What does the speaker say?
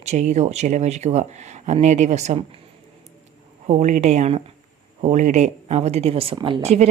ചെയ്തോ ചിലവഴിക്കുക. അന്നേ ദിവസം ഹോളിഡേയാണ്. ഹോളിഡേ അവധി ദിവസം അല്ല.